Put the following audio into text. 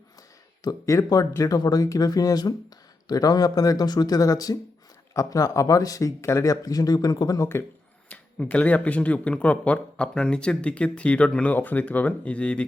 তো এরপর ডিলিট হওয়া ফটোকে কীভাবে ফিরিয়ে আসবেন, তো এটাও আমি আপনাদের একদম শুরুতে দেখাচ্ছি। আপনারা আবার সেই গ্যালারি অ্যাপ্লিকেশনটি ওপেন করবেন। ওকে, গ্যালারি অ্যাপ্লিকেশনটি ওপেন করার পর আপনার নিচের দিকে 3 dot menu option দেখতে পাবেন, এই যে এই দিক।